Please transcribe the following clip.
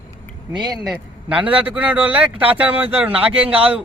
నన్ను తట్టుకునే వాళ్ళే టార్చర్ అవుతారు, నాకేం కాదు.